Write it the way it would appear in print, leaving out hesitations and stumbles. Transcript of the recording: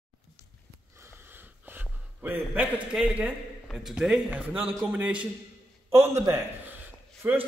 We're back at the cane again, and today I have another combination on the back. First